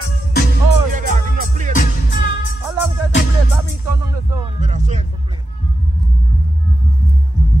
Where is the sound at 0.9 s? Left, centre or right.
Right.